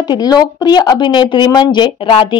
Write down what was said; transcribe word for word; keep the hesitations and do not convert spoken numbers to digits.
लोकप्रिय अभिनेत्री म्हणजे राधिका.